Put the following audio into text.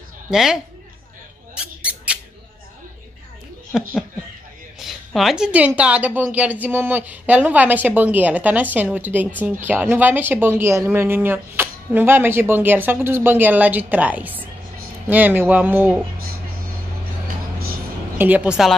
Né? Olha de dentada, banguela de mamãe. Ela não vai mexer banguela, tá nascendo outro dentinho aqui, ó. Não vai mexer banguela, meu neném. Não vai mexer banguela, só dos banguelas lá de trás. Né, meu amor? Ele ia postar lá.